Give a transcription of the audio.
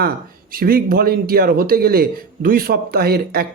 Civic volunteer হতে গেলে 2 সপ্তাহের এক।